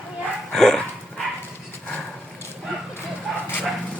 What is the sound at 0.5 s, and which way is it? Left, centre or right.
Dog, centre.